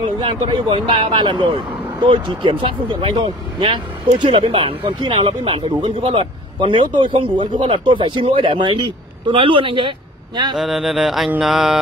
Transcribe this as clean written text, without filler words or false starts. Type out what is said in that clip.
Tôi đã yêu cầu anh ba lần rồi. Tôi chỉ kiểm soát phương tiện của anh thôi nhá. Tôi chưa lập biên bản, còn khi nào lập biên bản phải đủ căn cứ pháp luật. Còn nếu tôi không đủ căn cứ pháp luật tôi phải xin lỗi để mời anh đi. Tôi nói luôn anh thế nhá. Đây, anh.